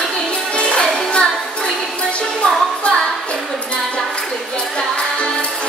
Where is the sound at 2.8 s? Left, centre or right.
Left.